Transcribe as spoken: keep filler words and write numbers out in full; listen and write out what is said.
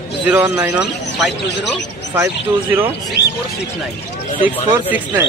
Zero one nine one five two zero five two zero six four six nine. Six four six nine.